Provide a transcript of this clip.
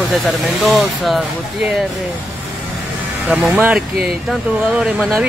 César Mendoza, Gutiérrez, Ramón Márquez y tantos jugadores manabí.